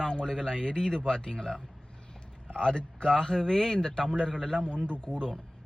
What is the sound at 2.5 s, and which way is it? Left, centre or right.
Speech, left.